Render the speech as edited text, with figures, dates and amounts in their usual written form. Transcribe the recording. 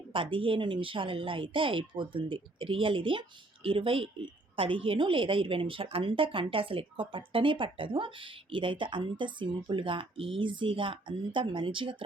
15 నిమిషాలల్లో అయితే అయిపోతుంది. రియల్ ఇది 20, 15 లేదా 20 నిమిషాలు, అంతకంటే అసలు ఎక్కువ పట్టనే పట్టదు. ఇదైతే అంత సింపుల్గా, ఈజీగా, అంత మంచిగా.